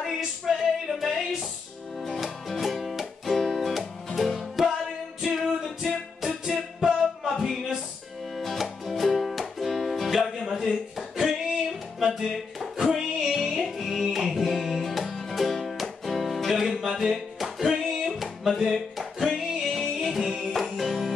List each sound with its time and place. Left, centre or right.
0.0 s music: centre
7.2 s a sound: centre
8.4 s music: centre